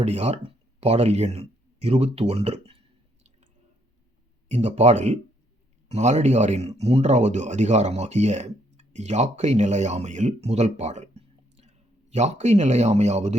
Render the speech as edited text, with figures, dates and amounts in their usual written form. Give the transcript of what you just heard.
நாலடியார் பாடல் எண் 21. இந்த பாடல் நாலடியாரின் மூன்றாவது அதிகாரமாகிய யாக்கை நிலையாமையில் முதல் பாடல். யாக்கை நிலையாமையாவது.